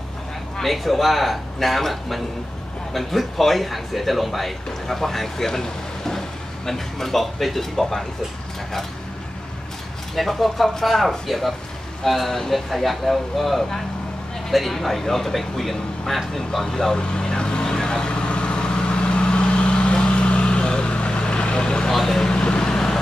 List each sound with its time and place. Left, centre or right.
0.6 s speech: centre
10.1 s speech: centre
14.5 s a sound: centre; by 21.9 s left
21.9 s vehicle: centre